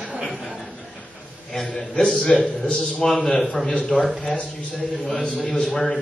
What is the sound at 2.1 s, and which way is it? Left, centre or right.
A man's voice, centre.